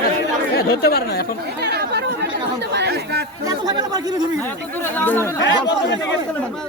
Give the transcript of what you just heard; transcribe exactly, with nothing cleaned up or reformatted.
ধরতে পারে না এখন।